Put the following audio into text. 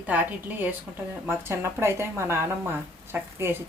తాటి ఇడ్లీ వేసుకుంటే మాకు చిన్నప్పుడు అయితే మా నానమ్మ చక్కగా వేసి.